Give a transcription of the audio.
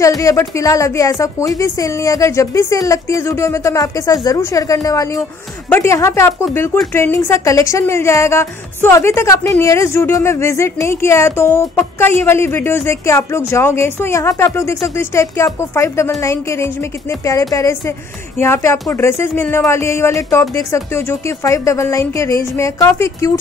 चल रही है, बट फिलहाल अभी ऐसा कोई भी सेल नहीं है। अगर जब भी सेल लगती है जूडियो में तो मैं आपके साथ जरूर शेयर करने वाली हूँ। बट यहाँ पे आपको बिल्कुल ट्रेंडिंग सा कलेक्शन मिल जाएगा। सो अभी तक आपने नियरेस्ट जूडियो में विजिट नहीं किया है तो पक्का ये वाली वीडियोस देख के आप लोग जाओगे। सो यहाँ पे आप लोग देख सकते हो इस टाइप के आपको 599 के रेंज में कितने प्यारे प्यारे से यहाँ पे आपको ड्रेसेस मिलने वाली है। ये वाले टॉप देख सकते हो जो कि 599 के रेंज में है, काफी क्यूट।